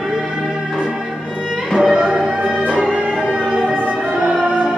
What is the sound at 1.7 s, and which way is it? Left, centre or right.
Music, right.